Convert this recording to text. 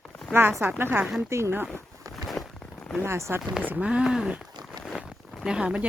ล่าสัตว์นะคะ hunting เนาะ ล่าสัตว์เป็นกสิมา เนี่ยค่ะบรรยา